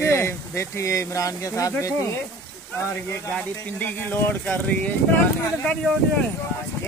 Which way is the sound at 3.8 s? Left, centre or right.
Left.